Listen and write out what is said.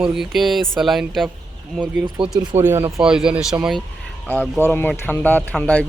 মুরগিকে স্যালাইনটা মুরগির প্রচুর পরিমাণে প্রয়োজন। এ সময় গরম ঠান্ডা, ঠান্ডায়।